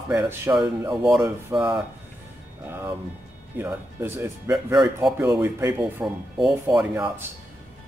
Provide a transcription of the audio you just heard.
Man. It's shown a lot of, you know, it's very popular with people from all fighting arts.